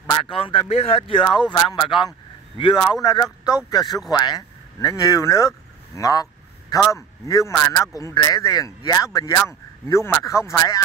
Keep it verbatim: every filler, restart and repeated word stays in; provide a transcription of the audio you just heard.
Bà con ta biết hết dưa hấu phải không bà con? Dưa hấu nó rất tốt cho sức khỏe, nó nhiều nước, ngọt, thơm, nhưng mà nó cũng rẻ tiền, giá bình dân, nhưng mà không phải.